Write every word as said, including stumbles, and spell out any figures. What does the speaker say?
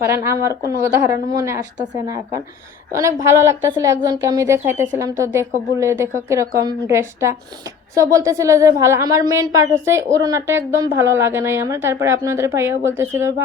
পারেন, আমার কোনো উদাহরণ মনে আসতেছে না এখন। তো অনেক ভালো লাগতেছিল, একজনকে আমি দেখাইতেছিলাম, তো দেখো বলে দেখো কীরকম ড্রেসটা। সো বলতেছিল যে ভালো। আমার মেন পার্ট হচ্ছে ওড়নাটা একদম ভালো লাগে নাই আমার। তারপরে আপনাদের ভাইয়াও বলতেছিল।